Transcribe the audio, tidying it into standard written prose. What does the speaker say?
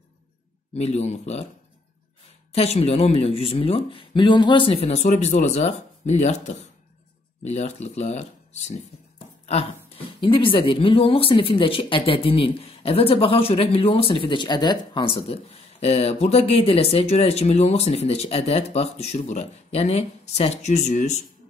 Milyonluqlar. Tək milyon, 10 milyon, 100 milyon. Milyonluqlar sinifindən sonra bizdə olacaq milyardlıq. Milyardlıqlar sinifi. Aha. İndi bizdə deyir, milyonluq sinifindəki ədədinin, əvvəlcə baxaq görək milyonluq sinifindəki ədəd hansıdır? Burada qeyd eləsək, görərik ki, milyonluq sinifindəki ədəd bax düşür bura. Yəni 800.